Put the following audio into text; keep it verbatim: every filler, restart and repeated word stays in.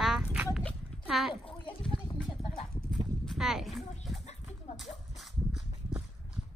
はい。はい。